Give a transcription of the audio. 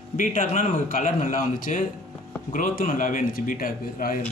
பீட்டாக்குனா நமக்கு கலர் நல்லா வந்துச்சு, க்ரோத்தும் நல்லாவே இருந்துச்சு பீட்டாக்கு ராயல்.